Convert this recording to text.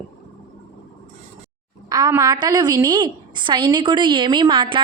ఆ మాటలు విని సైనికుడు ఏమీ మాట్లాడ.